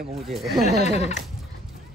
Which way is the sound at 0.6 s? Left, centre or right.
Left.